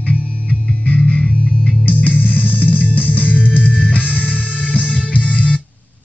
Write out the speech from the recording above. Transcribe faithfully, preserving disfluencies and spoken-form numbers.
(no speech)